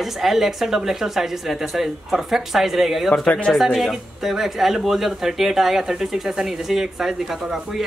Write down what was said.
L XL double XL sizes रहते हैं sir, perfect size रहेगा एकदम। Perfect size रहेगा। ऐसा नहीं है कि एल बोल दिया तो 38 आएगा, 36, ऐसा नहीं। जैसे एक साइज दिखाता हूँ आपको, ये।